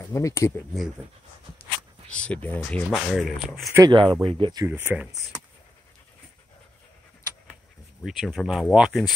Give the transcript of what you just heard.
Let me keep it moving. Sit down here. There it is. I'll figure out a way to get through the fence. Reaching for my walking.